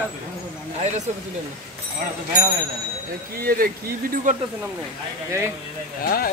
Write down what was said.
আইরা ছবি তুলেন না। কি রে, কি ভিডিও করতেছেন আপনি? হ্যাঁ।